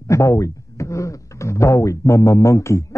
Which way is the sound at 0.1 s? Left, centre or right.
Left.